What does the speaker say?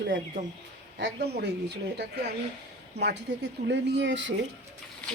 একদম একদম মরে গিয়েছিলো। এটাকে আমি মাটি থেকে তুলে নিয়ে এসে।